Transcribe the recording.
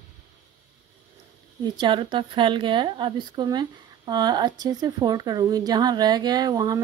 ये चारों तरफ फैल गया है। अब इसको मैं अच्छे से फोल्ड करूँगी। जहाँ रह गया है वहाँ।